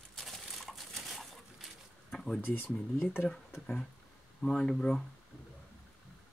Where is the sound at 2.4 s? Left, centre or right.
Left.